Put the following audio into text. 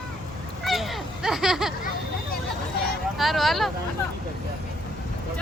સારું, હાલો.